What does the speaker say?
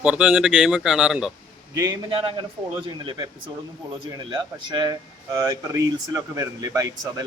പുറത്ത് കഴിഞ്ഞിട്ട് ഗെയിമൊക്കെ കാണാറുണ്ടോ? ഗെയിം ഞാൻ അങ്ങനെ ഫോളോ ചെയ്യണില്ല, ഇപ്പൊ എപ്പിസോഡൊന്നും ഫോളോ ചെയ്യണില്ല. പക്ഷേ ഇപ്പൊ റീൽസിലൊക്കെ വരുന്നില്ലേ ബൈറ്റ്സ്, അതെല്ലാം.